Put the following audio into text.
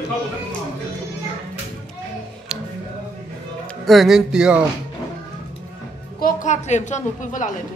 Eng in tia. Ko kha tlem chuan nupui va la leh tur.